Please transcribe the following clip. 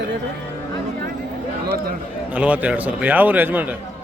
42,000 ರೂಪಾಯಿ. ಯಾವ ಊರು ಯಜಮಾನ್ರೆ?